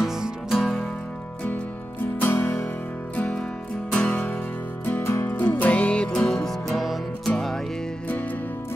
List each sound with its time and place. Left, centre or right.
0.0 s music: centre
2.1 s music: left
3.9 s music: centre
4.8 s music: left; by 7.5 s centre